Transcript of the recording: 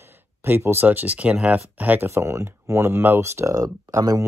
People such as Ken Hackathorn, one of the most,